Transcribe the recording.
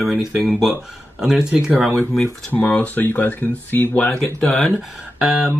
Or anything, but I'm gonna take you around with me for tomorrow so you guys can see what I get done.